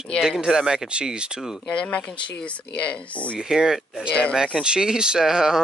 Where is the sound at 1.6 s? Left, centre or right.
Left.